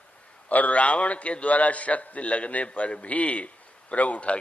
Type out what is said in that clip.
और रावण के द्वारा शक्ति लगने पर भी प्रभु उठा।